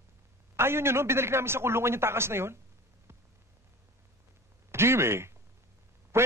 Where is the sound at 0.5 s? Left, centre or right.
Right.